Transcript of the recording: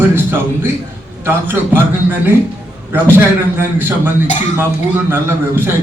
వ్యవహరిస్తూ ఉంది. దాంట్లో భాగంగానే వ్యవసాయ రంగానికి సంబంధించి మా మూడు నల్ల వ్యవసాయ.